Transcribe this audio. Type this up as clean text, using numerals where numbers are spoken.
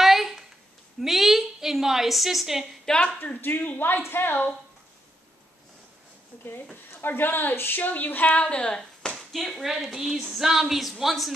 Me and my assistant, Dr. Dolittle, okay, are gonna show you how to get rid of these zombies once and